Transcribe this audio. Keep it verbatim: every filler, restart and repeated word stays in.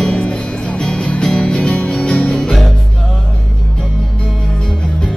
The black fly.